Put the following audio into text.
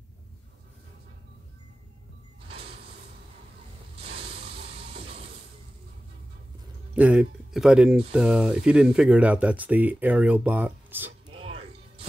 If I didn't, if you didn't figure it out, that's the Aerialbots.